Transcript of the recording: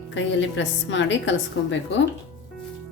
ಕೈಯಲ್ಲಿ ಪ್ರೆಸ್ ಮಾಡಿ ಕಲಿಸ್ಕೊಬೇಕು.